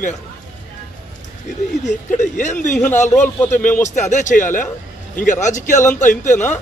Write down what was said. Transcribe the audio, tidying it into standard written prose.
ఇది ఎక్కడ ఏంది? ఇంకా 4 రోజులు పోతే మేము వస్తే అదే చేయాలా? ఇంకా రాజకీయాలంతా ఇంతేనా?